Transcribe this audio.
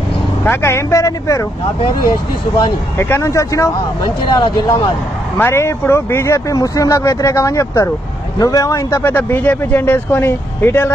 కాకా, ఏం పేరు నీ పేరు? నా పేరు ఎస్డి సుబాని. ఎక్కడి నుంచి వచ్చినావు? మంచిర్యాల జిల్లా మాది. మరి ఇప్పుడు బీజేపీ ముస్లింలకు వ్యతిరేకం అని చెప్తారు, నువ్వేమో ఇంత పెద్ద బీజేపీ జెండా వేసుకొని ఈటెల.